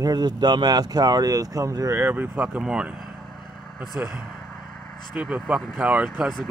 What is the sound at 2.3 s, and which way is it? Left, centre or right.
Speech, right.